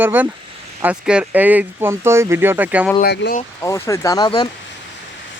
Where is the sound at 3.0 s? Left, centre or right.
Left.